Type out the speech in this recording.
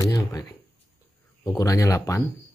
Apa ini? Ukurannya 8.